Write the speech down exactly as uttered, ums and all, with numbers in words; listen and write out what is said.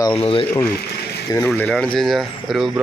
ആവുന്നതേ ഉള്ളൂ. ഇതിന്റെ ഉള്ളിലാണെന്ന് വെച്ച് കഴിഞ്ഞാൽ ഒരു.